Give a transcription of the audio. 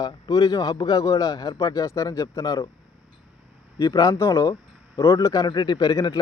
Tourism హబ్గా కూడా ఏర్పాటు చేస్తారని చెప్తున్నారు. ఈ ప్రాంతంలో రోడ్లు కనెక్టివిటీ పెరిగినట్లు.